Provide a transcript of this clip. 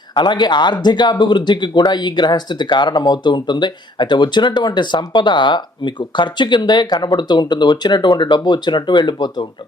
అలాగే ఆర్థికాభివృద్ధికి కూడా ఈ గ్రహస్థితి కారణమవుతూ ఉంటుంది. అయితే వచ్చినటువంటి సంపద మీకు ఖర్చు కిందే కనబడుతూ ఉంటుంది. వచ్చినటువంటి డబ్బు వచ్చినట్టు వెళ్ళిపోతూ ఉంటుంది.